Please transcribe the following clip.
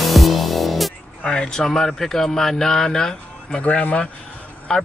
Alright, so I'm about to pick up my nana, my grandma. I